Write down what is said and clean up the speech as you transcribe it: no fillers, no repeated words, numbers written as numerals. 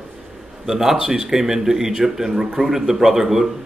The Nazis came into Egypt and recruited the Brotherhood.